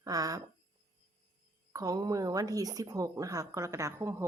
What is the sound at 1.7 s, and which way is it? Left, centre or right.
A woman's voice, right.